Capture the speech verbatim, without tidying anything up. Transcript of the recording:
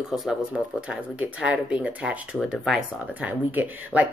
Glucose levels multiple times. We get tired of being attached to a device all the time. We get like